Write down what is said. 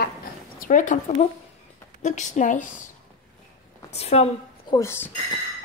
It's very comfortable. Looks nice. It's from, of course,